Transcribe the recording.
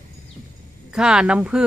ค่าน้ำผึ้